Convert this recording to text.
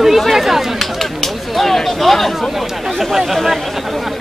Vení para acá. No se puede tomar.